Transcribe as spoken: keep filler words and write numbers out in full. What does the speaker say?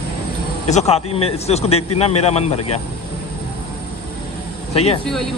इसको खाती मैं इसको देखती ना मेरा मन भर गया। सही है।